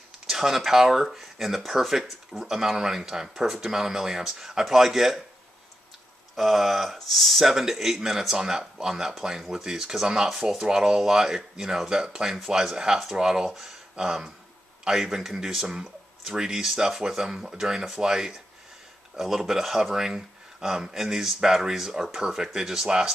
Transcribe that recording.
Ton of power and the perfect amount of running time, perfect amount of milliamps. I probably get 7 to 8 minutes on that plane with these, because I'm not full throttle a lot. You know, that plane flies at half throttle. I even can do some 3D stuff with them during the flight, a little bit of hovering, and these batteries are perfect. They just last.